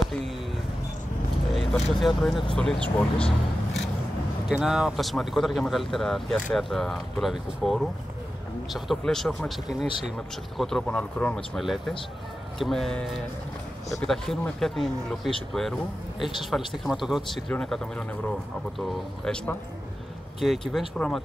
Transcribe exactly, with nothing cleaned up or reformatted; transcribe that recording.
Ότι το αρχαίο θέατρο είναι το στολίδι της πόλης και ένα από τα σημαντικότερα και μεγαλύτερα αρχαία θέατρα του ελλαδικού χώρου. Σε αυτό το πλαίσιο έχουμε ξεκινήσει με προσεκτικό τρόπο να ολοκληρώνουμε τις μελέτες και με επιταχύνουμε πια την υλοποίηση του έργου. Έχει εξασφαλιστεί χρηματοδότηση τριών εκατομμύριων ευρώ από το ΕΣΠΑ και η κυβέρνηση προγραμματίζει.